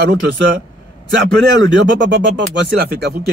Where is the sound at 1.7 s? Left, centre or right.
Right.